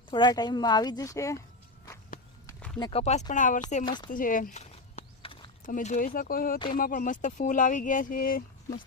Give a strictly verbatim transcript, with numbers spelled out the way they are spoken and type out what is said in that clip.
થોડા ટાઈમમાં આવી જશે. અને કપાસ પણ આ વર્ષે મસ્ત છે, તમે જોઈ શકો છો. તેમાં પણ મસ્ત ફૂલ આવી ગયા છે, મસ્ત.